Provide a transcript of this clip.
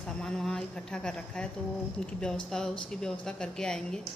सामान वहाँ इकट्ठा कर रखा है, तो वो उनकी व्यवस्था उसकी व्यवस्था करके आएंगे।